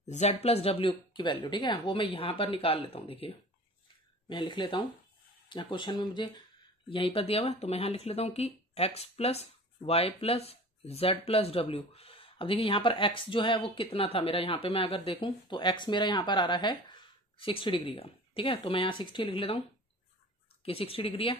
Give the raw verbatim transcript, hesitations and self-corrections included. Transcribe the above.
Z plus W की value, ठीक है, वो मैं यहाँ पर निकाल लेता हूँ। देखिए मैं लिख लेता हूँ, यहाँ क्वेश्चन में मुझे यहीं पर दिया हुआ, तो मैं यहाँ लिख लेता हूँ कि x plus y plus z plus w। अब देखिए यहाँ पर x जो है वो कितना था मेरा, यहाँ पे मैं अगर देखूँ तो x मेरा यहाँ पर आ रहा है सिक्सटी डिग्री का, ठीक है, तो मैं यहाँ सिक्सटी लिख लेता हूँ कि सिक्सटी डिग्री है।